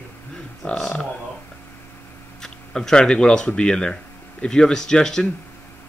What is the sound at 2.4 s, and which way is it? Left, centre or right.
Speech, centre.